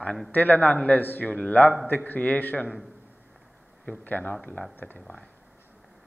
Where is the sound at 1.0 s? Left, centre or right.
Left.